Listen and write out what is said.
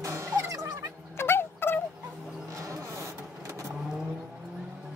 (no speech)